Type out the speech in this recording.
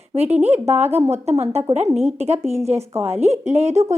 వీటిని బాగా మొత్తం అంతా కూడా నీట్గా పీల్ చేసుకోవాలి. లేదు.